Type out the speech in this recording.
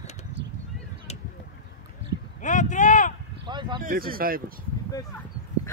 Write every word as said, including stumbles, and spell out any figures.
Τρία, τρία! This is Cyprus.